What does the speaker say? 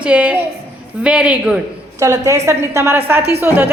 છે? Very good. ચલો, 63ની તમારા સાથી શોધો.